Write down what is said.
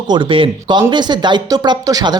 করবেন। কংগ্রেসের দায়িত্বপ্রাপ্ত সাধারণ।